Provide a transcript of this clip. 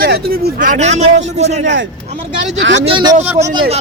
তুমি বুঝবে, আমি দোষ করি নাই। আমার গাড়ি যে আমি দোষ করি নাই।